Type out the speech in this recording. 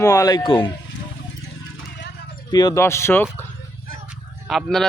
আলাইকুম প্রিয় দর্শক, আপনারা।